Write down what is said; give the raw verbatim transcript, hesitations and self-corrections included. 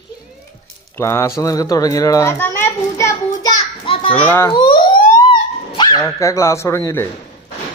Class നിനക്ക് തുടങ്ങിയില്ലടാ. പൂജ പൂജ. ഇല്ലടാ. കാക്ക, ക്ലാസ് തുടങ്ങിയില്ലേ?